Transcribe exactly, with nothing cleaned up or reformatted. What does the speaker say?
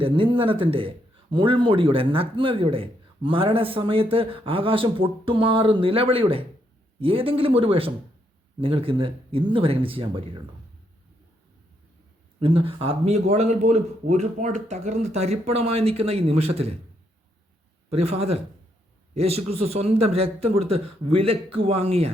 നിന്ദനത്തിന്റെ, മുൾമുടിയുടെ, നഗ്നതയുടെ, മരണസമയത്ത് ആകാശം പൊട്ടുമാറ് നിലവിളിയുടെ ഏതെങ്കിലും ഒരു വേഷം നിങ്ങൾക്കിന്ന് ഇന്ന് വരെ ഇങ്ങനെ ചെയ്യാൻ പറ്റിയിട്ടുണ്ടോ? ഇന്ന് ആത്മീയ ഗോളങ്ങൾ പോലും ഒരുപാട് തകർന്ന് തരിപ്പണമായി നിൽക്കുന്ന ഈ നിമിഷത്തിൽ, പ്രിയ ഫാദർ, യേശുക്രിസ്തു സ്വന്തം രക്തം കൊടുത്ത് വിലക്ക് വാങ്ങിയ.